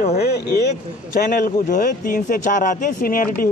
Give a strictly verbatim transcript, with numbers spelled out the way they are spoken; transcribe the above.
जो है एक चैनल को जो है तीन से चार आते सीनियरिटी।